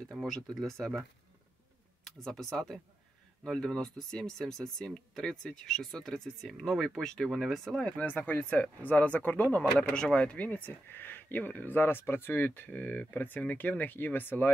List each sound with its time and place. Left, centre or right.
0.2 s speech: centre
2.0 s speech: centre
8.1 s speech: left
9.8 s speech: centre; by 14.5 s left